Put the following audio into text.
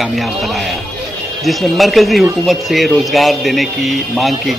कामयाब बनाया, जिसमें मरकज़ी हुकूमत से रोज़गार देने की मांग की।